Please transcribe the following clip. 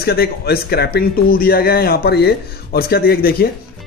इसके बाद एक स्क्रैपिंग टूल दिया गया है यहाँ पर ये, और इसके बाद एक देखिए।